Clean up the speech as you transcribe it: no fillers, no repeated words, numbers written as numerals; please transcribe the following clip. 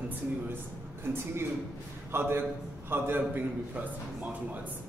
Continue how they are being repressed, marginalized.